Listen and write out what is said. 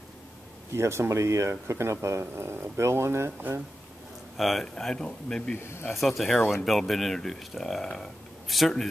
Do you have somebody cooking up a bill on that then? I don't, maybe, I thought the heroin bill had been introduced. Certainly.